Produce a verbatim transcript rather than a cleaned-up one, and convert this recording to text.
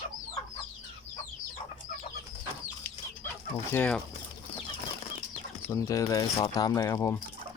โอเคครับ สนใจอะไรสอบถามเลยครับผม